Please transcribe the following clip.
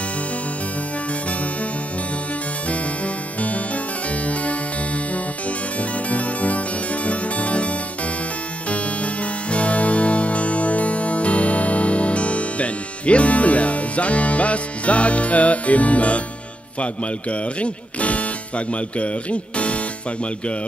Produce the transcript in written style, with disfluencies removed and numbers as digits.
Wenn Himmler sagt was, sagt er immer. Frag mal Göring, frag mal Göring, frag mal Göring.